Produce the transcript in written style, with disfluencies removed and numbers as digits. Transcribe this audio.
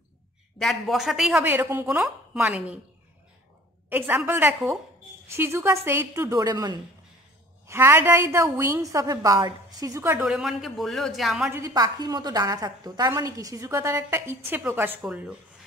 That বসাতেই হবে এরকম কোনো মানে নেই। এক্সাম্পল দেখো, Shizuka said to Doraemon, "Had I the wings of a bird." Shizuka ডোরেমনকে বলল যে আমার যদি পাখির মতো ডানা থাকতো। তার মানে কি? শিজুকা তার একটা ইচ্ছে প্রকাশ করলো।